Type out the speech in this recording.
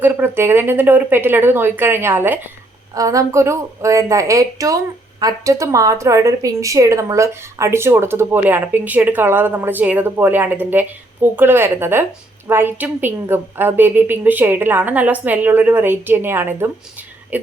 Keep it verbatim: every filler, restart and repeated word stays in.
ഒരു പ്രത്യേകത ഇതിന്റെ ഒരു പെറ്റലെടുത്ത് നോക്കിക്കഴിഞ്ഞാൽ നമുക്കൊരു എന്താ ഏറ്റവും അറ്റത്ത് മാത്രമായിട്ടൊരു പിങ്ക് ഷെയ്ഡ് നമ്മൾ അടിച്ചു കൊടുത്തതുപോലെയാണ്, pink shade colour നമ്മൾ ചെയ്തതുപോലെയാണ് ഇതിന്റെ പൂക്കൾ വരുന്നത്. വൈറ്റും പിങ്കും ബേബി പിങ്ക് ഷെയ്ഡിലാണ്. നല്ല സ്മെല്ലുള്ളൊരു വെറൈറ്റി തന്നെയാണിതും.